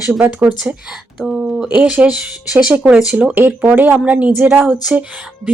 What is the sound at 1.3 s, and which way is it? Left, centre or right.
Speech, centre.